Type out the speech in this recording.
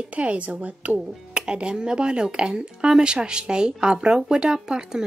ተያይዘው ወጡ። ቀደም ባለው ቀን አመሻሽ ላይ አብረው ወደ አፓርትመንት